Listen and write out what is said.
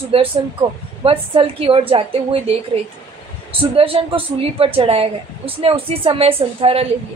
सुदर्शन को वधस्थल की ओर जाते हुए देख रही थी। सुदर्शन को सूली पर चढ़ाया गया। उसने उसी समय संथारा ले लिया।